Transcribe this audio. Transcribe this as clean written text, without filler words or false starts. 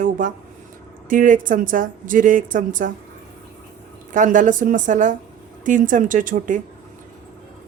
उभा, तीळ 1 चमचा, जिरे 1 चमचा, कांदा लसूण मसाला 3 चमचे छोटे.